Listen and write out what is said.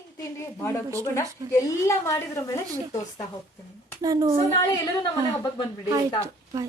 ತಿಂಡಿ ಮಾಡಕ್ ಹೋಗೋಣ. ಎಲ್ಲ ಮಾಡಿದ್ರ ಮೇಲೆ ನಿಮಗೆ ತೋರಿಸ್ತಾ ಹೋಗ್ತೀನಿ. ನಾನು ಸೊ ನಾಳೆ ಎಲ್ಲರೂ ನಮ್ಮ ಮನೆ ಹಬ್ಬಕ್ಕೆ ಬಂದ್ಬಿಡಿ, ಆಯ್ತಾ? ಆಯಿತು, ಬಾಯ್.